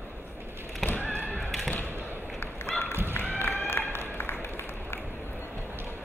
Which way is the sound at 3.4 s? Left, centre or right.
Left.